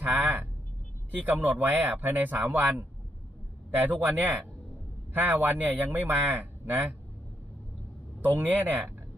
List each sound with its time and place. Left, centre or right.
0.0 s vehicle: right
1.2 s a man's voice: right
3.8 s a man's voice: right
8.2 s a man's voice: right